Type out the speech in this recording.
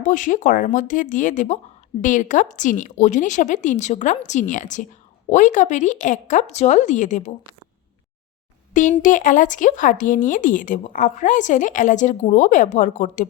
বসিয়ে কড়ার মধ্যে দিয়ে দেব 1.5 কাপ চিনি, ওজন হিসাবে 300 গ্রাম চিনি আছে। ওই কাপেরই 1 কাপ জল দিয়ে দেব। 3টে এলাচকে ফাটিয়ে নিয়ে দিয়ে দেব। আপনারা চাইলে এলাচের গুঁড়োও ব্যবহার করতে।